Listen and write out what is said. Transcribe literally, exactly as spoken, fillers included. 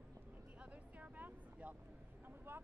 At the other Sarabeth's. Yeah. And we walked.